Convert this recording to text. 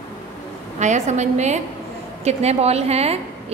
आया समझ में? कितने बॉल हैं?